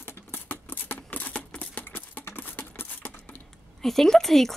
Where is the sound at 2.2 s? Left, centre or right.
Left.